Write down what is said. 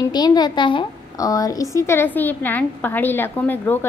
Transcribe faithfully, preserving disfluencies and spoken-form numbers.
Maintain रहता है और इसी तरह से ये प्लांट पहाड़ी इलाकों में ग्रो कर।